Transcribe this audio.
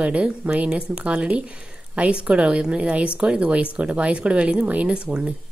Minus நமக்கு already I square, இது ஐ square, இது ஒய் ஸ்கொயர். அப்போ ஐ ஸ்கொயர் வேல்யூ வந்து -1.